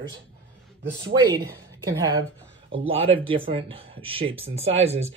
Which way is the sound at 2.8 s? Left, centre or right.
Right.